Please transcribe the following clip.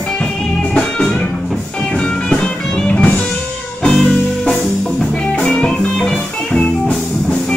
(no speech)